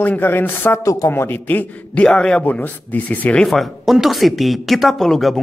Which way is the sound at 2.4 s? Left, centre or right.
Left.